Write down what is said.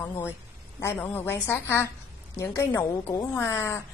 Mọi người, đây mọi người quan sát ha, những cái nụ của hoa.